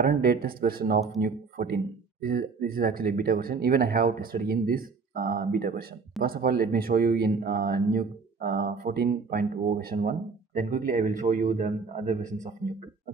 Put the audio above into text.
Current latest version of Nuke 14. This is actually beta version. Even I have tested in this beta version. First of all, let me show you in Nuke 14.0 version 1. Then quickly I will show you the other versions of Nuke.